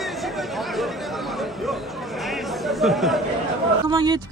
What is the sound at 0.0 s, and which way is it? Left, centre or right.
Chatter, centre.